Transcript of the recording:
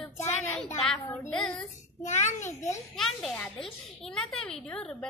Channel Daffodils. ഞാൻ ഇതിൽ ഞാൻ ദയാദിൽ. ഇന്നത്തെ വീഡിയോ റിബൺ.